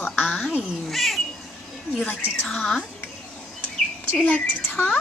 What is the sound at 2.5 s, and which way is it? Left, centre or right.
Speech, centre.